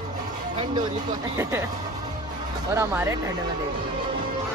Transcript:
ठंड हो रही है। और हमारे ठंड में देख।